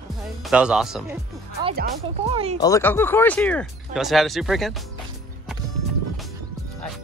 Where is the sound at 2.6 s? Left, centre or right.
Centre.